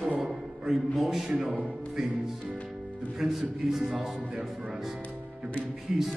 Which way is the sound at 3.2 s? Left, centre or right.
Centre.